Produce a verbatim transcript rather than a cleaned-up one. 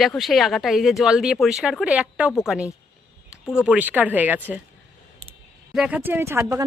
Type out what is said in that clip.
দেখো সেই আগাটা এই যে জল দিয়ে পরিষ্কার করে একটাও পোকা নেই, পুরো পরিষ্কার হয়ে গেছে। দেখাচ্ছি আমি ছাদ বাগান।